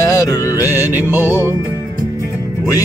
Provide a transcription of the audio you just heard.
Matter anymore. We